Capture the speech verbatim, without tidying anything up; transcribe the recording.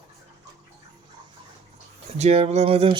Ciğer bulamadığım.